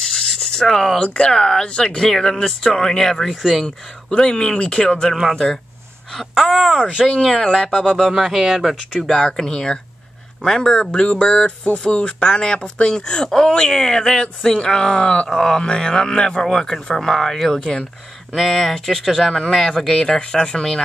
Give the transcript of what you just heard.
Oh, gosh, I can hear them destroying everything. What do you mean we killed their mother? Oh, zing, a lap up above my head, but it's too dark in here. Remember Bluebird, Fufu's pineapple thing? Oh, yeah, that thing. Oh, man, I'm never working for Mario again. Nah, just 'cause I'm a navigator doesn't mean